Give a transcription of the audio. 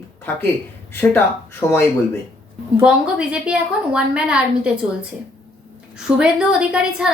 থাকে সেটা সময় বলবে। বঙ্গ বিজেপি এখন ওয়ান ম্যান আর্মিতে চলছে। শুভেন্দু অধিকারী ছাড়া।